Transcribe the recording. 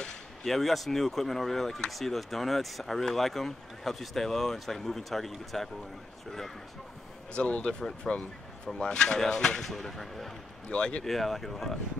Yeah, we got some new equipment over there. Like you can see those donuts. I really like them. It helps you stay low, and it's like a moving target you can tackle, and it's really helping us. Is that a little different from last time out? Yeah, it's a little different. Yeah. You like it? Yeah, I like it a lot.